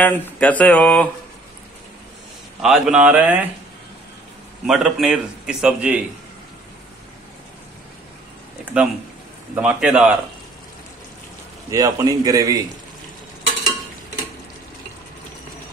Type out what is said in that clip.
कैसे हो? आज बना रहे हैं मटर पनीर की सब्जी, एकदम धमाकेदार। ये अपनी ग्रेवी।